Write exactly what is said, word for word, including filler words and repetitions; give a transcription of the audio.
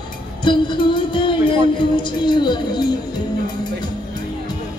痛苦的人不止我一个。